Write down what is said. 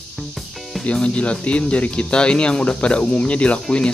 Dia ngejilatin jari kita. Ini yang udah pada umumnya dilakuin ya.